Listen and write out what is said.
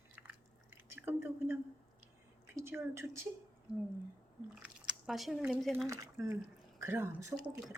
지금도 그냥 비주얼 좋지? 맛있는 냄새나. 응. 그럼 소고기.